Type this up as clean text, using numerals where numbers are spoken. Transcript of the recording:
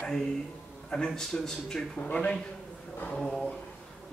An instance of Drupal running, or